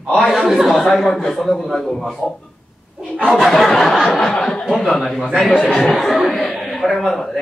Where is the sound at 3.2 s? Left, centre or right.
Centre.